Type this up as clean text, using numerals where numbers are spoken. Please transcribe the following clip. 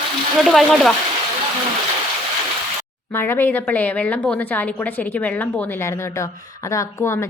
ഇങ്ങോട്ട് വാ, ഇങ്ങോട്ട് വാ. മഴ പെയ്തപ്പോഴേ വെള്ളം പോകുന്ന ചാലിക്കൂടെ ശരിക്കും വെള്ളം പോകുന്നില്ലായിരുന്നു കേട്ടോ. അത് അക്കു അമ്മ.